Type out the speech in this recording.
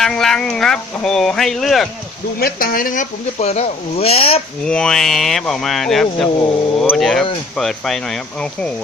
ลังครับโอ้โหให้เลือก ดูเม็ดตายนะครับ ผมจะเปิดแล้วแวบ แวบออกมานะครับ โอ้โห โอ้โหเดี๋ยวครับเปิดไฟหน่อยครับโอ้โห